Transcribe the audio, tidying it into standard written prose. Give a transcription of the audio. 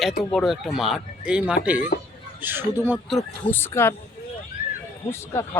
এত বড় একটা মাঠ, এই মাঠে শুধুমাত্র ফুচকা।